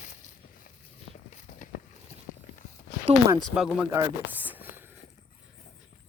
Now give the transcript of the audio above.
2 months bago mag-harvest.